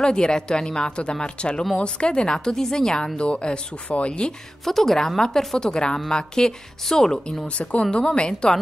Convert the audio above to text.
È diretto e animato da Marcello Mosca ed è nato disegnando su fogli fotogramma per fotogramma che solo in un secondo momento hanno